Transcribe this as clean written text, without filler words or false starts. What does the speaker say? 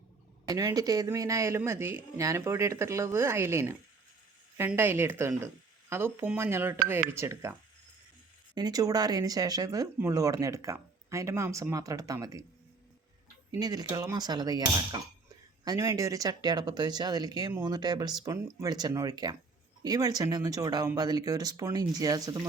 അതിന് വേണ്ടിയിട്ട് ഏത് മീനായാലും മതി. ഞാനിപ്പോൾ ഇവിടെ എടുത്തിട്ടുള്ളത് അയിലേന്. 2 അയില എടുത്തിട്ടുണ്ട്. അത് ഉപ്പും മഞ്ഞളും ഇട്ട് വേവിച്ചെടുക്കാം. ഇനി ചൂടാറിയതിന് ശേഷം ഇത് മുള്ളു കുടഞ്ഞെടുക്കാം. അതിന്റെ മാംസം മാത്രം എടുത്താൽ മതി. ഇനി ഇതിലേക്കുള്ള മസാല തയ്യാറാക്കാം. അതിനുവേണ്ടി ഒരു ചട്ടി അടുപ്പത്ത് വെച്ച് അതിലേക്ക് 3 ടേബിൾ സ്പൂൺ വെളിച്ചെണ്ണ ഒഴിക്കാം. ഈ വെളിച്ചെണ്ണ ഒന്ന് ചൂടാവുമ്പോൾ അതിലേക്ക് 1 സ്പൂൺ ഇഞ്ചി ചതച്ചതും.